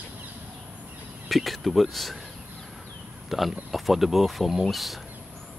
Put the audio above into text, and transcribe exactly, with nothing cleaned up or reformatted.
Peak towards the unaffordable for most.